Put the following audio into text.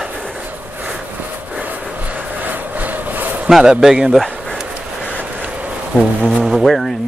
Not that big into wearing